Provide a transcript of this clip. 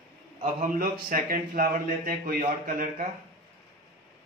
अब हम लोग सेकंड फ्लावर लेते हैं कोई और कलर का।